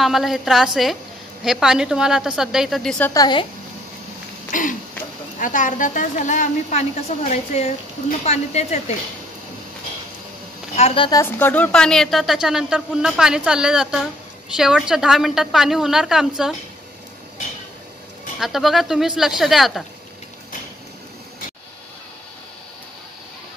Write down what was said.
आम्हाला हे त्रास आहे. हे पाणी तुम्हाला आता सध्या इथं दिसत आहे. आता अर्धा तास झाला, आम्ही पाणी कसं भरायचं आहे? पूर्ण पाणी तेच येते. अर्धा तास गढूळ पाणी येतं, त्याच्यानंतर पुन्हा पाणी चाललं जातं. शेवटच्या 10 मिनिटात पाणी होणार का आमचं? आता बघा, तुम्हीच लक्ष द्या आता.